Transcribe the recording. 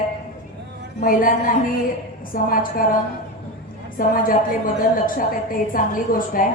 महिलांनाही समाजकारण, समाजातले बदल लक्षात येते, ही चांगली गोष्ट आहे.